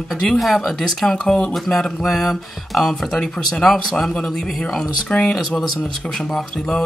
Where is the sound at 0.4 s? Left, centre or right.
Centre.